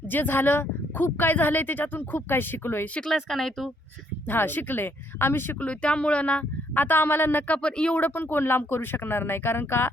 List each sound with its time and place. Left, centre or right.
0.1 s speech: left
2.9 s speech: centre
4.3 s speech: left
5.5 s speech: centre
8.0 s speech: left